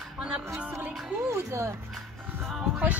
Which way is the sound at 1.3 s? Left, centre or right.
Right.